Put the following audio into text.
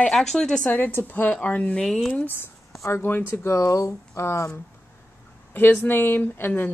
I actually decided to put our names are going to go, his name and then